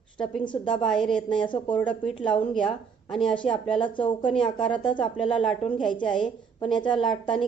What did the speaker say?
स्टफिंगसुद्धा बाहेर येत नाही. असं कोरडं पीठ लावून घ्या आणि अशी आपल्याला चौकोनी आकारातच आपल्याला लाटून घ्यायचे आहे. पण याच्या लाटताना.